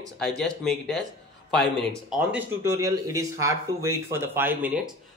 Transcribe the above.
I just make it as 5 minutes. On this tutorial, it is hard to wait for the 5 minutes.